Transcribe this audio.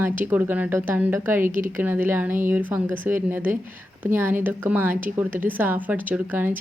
മാറ്റി കൊടുക്കണം കേട്ടോ. തണ്ടൊക്കെ അഴുകിയിരിക്കുന്നതിലാണ് ഈ ഒരു ഫംഗസ് വരുന്നത്. അപ്പോൾ ഞാനിതൊക്കെ മാറ്റി കൊടുത്തിട്ട് സാഫ് അടിച്ചു കൊടുക്കുകയാണ്.